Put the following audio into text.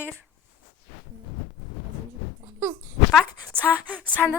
Az önce Bak sende.